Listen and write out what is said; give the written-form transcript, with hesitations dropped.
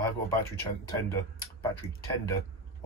I've got a battery tender.